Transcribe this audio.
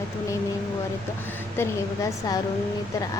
तो नेहमी नेहमी वर येतो. तर हे बघा, सारूंनी तर.